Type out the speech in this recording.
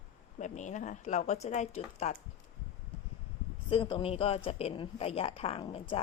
แบบนี้นะคะ เราก็จะได้จุดตัด ซึ่งตรงนี้ก็จะเป็นระยะทางเหมือนจาก